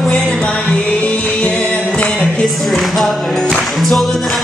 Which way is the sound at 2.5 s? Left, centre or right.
Centre.